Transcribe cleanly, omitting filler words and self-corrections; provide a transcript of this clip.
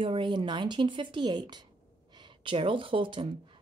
In 1958, Gerald Holtom